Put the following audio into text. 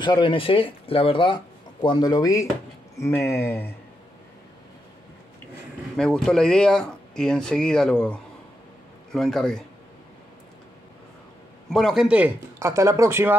Usar VNC, la verdad, cuando lo vi me gustó la idea y enseguida lo encargué. Bueno, gente, hasta la próxima.